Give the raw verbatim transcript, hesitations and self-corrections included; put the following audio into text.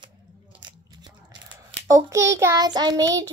Okay guys, I made